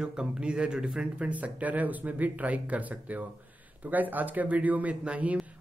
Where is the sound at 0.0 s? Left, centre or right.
Centre.